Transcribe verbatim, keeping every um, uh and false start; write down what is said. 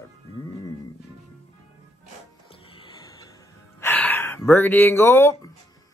Mm. Burgundy and gold.